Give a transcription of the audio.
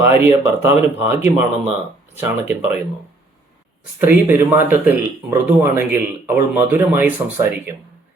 ഭാര്യ ഭർത്താവിന് ഭാഗ്യമാണെന്ന് ചാണക്യൻ പറയുന്നു. സ്ത്രീ പെരുമാറ്റത്തിൽ മൃദുവാണെങ്കിൽ അവൾ മധുരമായി സംസാരിക്കും.